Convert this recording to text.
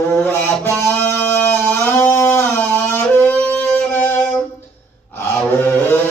አባ አቡነ።